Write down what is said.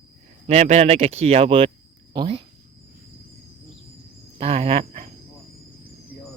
แนมไปทางใดก็เขียวเบิด โอ้ย ตายละ เขียว